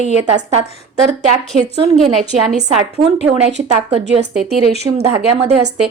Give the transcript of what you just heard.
येत असतात, तर त्या खेचून घेण्याची आणि साठवून ठेवण्याची ताकद जी असते ती रेशीम धाग्यामध्ये असते.